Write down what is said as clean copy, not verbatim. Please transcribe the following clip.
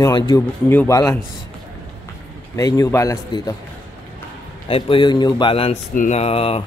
Yung New Balance. May New Balance dito. Ay po yung New Balance na.